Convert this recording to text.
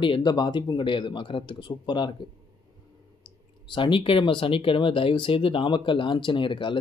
எந்த பாதிப்பும் கிடையாது மகரத்துக்கு. சூப்பராக இருக்குது. சனிக்கிழமை சனிக்கிழமை தயவுசெய்து நாமக்கல் ஆஞ்சநேயருக்கு அல்லது